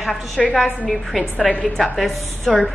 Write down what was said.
I have to show you guys the new prints that I picked up. They're so